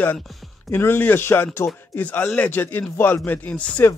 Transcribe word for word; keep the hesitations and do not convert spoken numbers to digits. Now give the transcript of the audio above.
In relation to his alleged involvement in several